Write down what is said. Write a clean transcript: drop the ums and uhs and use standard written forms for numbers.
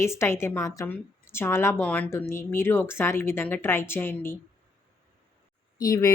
Taste అయితే మాత్రం చాలా బాగుంటుంది. మీరు ఒకసారి ఈ విధంగా ట్రై చేయండి. ఈ.